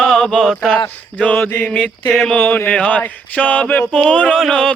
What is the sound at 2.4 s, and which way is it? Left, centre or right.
Speech, left.